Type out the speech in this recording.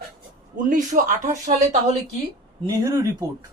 1928 সালে তাহলে কি নেহেরু রিপোর্ট।